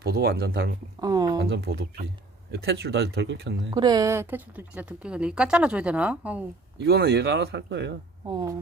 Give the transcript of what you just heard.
보도 완전 닮, 완전 보도피. 탯줄 다시 덜 끊겼네. 그래, 태출도 진짜 듣기가 이까 잘라줘야 되나? 어. 이거는 얘가 알아서 할 거예요. 어.